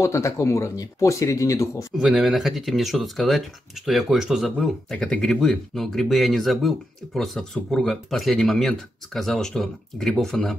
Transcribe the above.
Вот на таком уровне, посередине духовки. Вы, наверное, хотите мне что-то сказать, что я кое-что забыл. Так это грибы. Но грибы я не забыл. Просто супруга в последний момент сказала, что грибов она